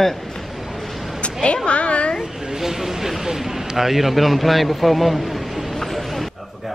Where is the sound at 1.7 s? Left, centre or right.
Left.